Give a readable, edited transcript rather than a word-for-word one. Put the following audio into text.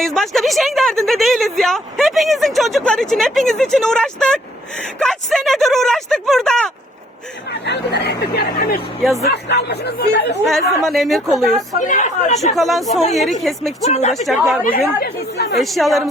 Başka bir şeyin derdinde değiliz ya. Hepinizin çocuklar için, hepiniz için uğraştık. Kaç senedir uğraştık burada. Yazık. Her zaman emir koluyuz. Şu kalan son yeri kesmek için uğraşacaklar bugün. Eşyalarımızı